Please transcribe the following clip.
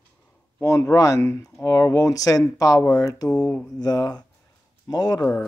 won't run or won't send power to the motor.